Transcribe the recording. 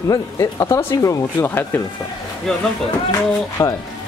新しいグローブ持ってるの流行ってるんですか？いや、なんか昨日、はい。